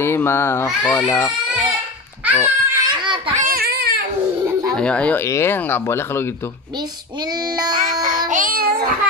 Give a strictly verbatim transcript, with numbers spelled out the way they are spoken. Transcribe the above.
Ma khalaq. Ayo, ayo, eh nggak boleh kalau gitu. Bismillah.